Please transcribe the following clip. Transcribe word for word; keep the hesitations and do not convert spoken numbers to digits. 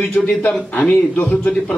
दुईचोटि त हामी दोस्रोचोटि।